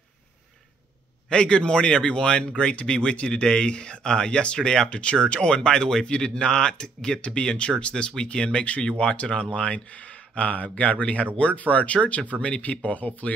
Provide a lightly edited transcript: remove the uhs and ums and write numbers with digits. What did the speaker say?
Hey, good morning, everyone. Great to be with you today. Yesterday after church. Oh, and by the way, if you did not get to be in church this weekend, make sure you watch it online. God really had a word for our church and for many people, hopefully.